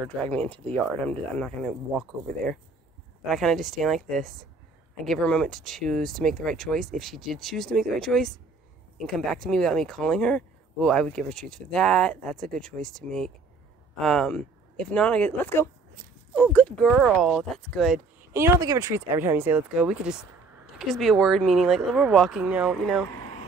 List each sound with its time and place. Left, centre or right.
0.0 s speech: centre